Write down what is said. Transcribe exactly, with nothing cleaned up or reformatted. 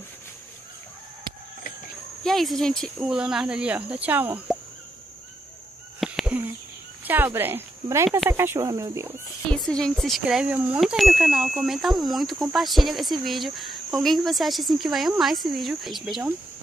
E é isso, gente. O Leonardo ali, ó. Dá tchau, amor. Tchau, Brian. Brian com essa cachorra, meu Deus. É isso, gente. Se inscreve muito aí no canal, comenta muito, compartilha esse vídeo com alguém que você acha assim que vai amar esse vídeo. Beijão.